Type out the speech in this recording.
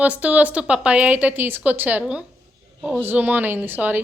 వస్తూ వస్తూ పపాయ అయితే తీసుకొచ్చారు. ఓ జూమ్ ఆన్ అయింది, సారీ.